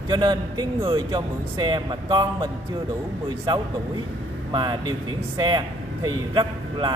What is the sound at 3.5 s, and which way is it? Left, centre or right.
Speech, centre.